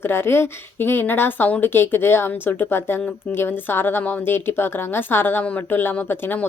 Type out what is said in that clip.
இருக்கிறாரு. இங்கே என்னடா சவுண்டு கேட்குது அப்படின்னு சொல்லிட்டு பார்த்தாங்க. இங்கே வந்து சாரதாம்மா வந்து எட்டி பார்க்குறாங்க. சாரதாம்மா மட்டும் இல்லாமல் பார்த்தீங்கன்னா.